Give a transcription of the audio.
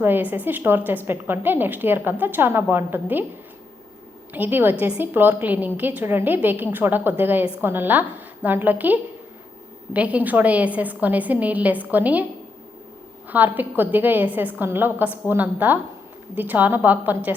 వేసేసి స్టోర్ చేసి పెట్టుకుంటే నెక్స్ట్ ఇయర్కి అంతా చాలా బాగుంటుంది. ఇది వచ్చేసి ఫ్లోర్ క్లీనింగ్కి చూడండి, బేకింగ్ సోడా కొద్దిగా వేసుకోనల్లా. దాంట్లోకి బేకింగ్ సోడా వేసేసుకొనేసి నీళ్ళు వేసుకొని హార్పిక్ కొద్దిగా వేసేసుకొనలా ఒక స్పూన్ అంతా. ఇది చాలా బాగా పనిచేస్తుంది.